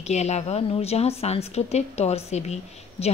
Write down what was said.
के अलावा नूरजहां सांस्कृतिक तौर से भी।